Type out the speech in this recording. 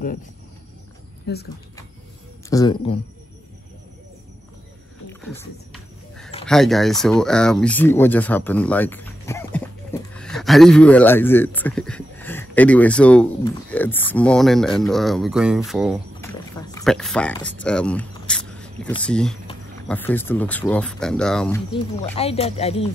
Let's go. Is it gone? Hi guys, so you see what just happened? Like, I didn't even realize it. Anyway, so it's morning and we're going for breakfast. You can see my face still looks rough, and I didn't.